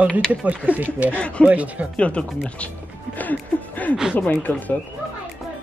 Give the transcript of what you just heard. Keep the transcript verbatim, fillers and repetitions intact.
Uite pe ăștia să-i pe ăștia. Ia uite cum merge. Nu s-a mai încălțat.